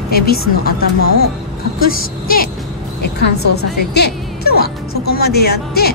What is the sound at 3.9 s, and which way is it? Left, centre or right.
Music, left.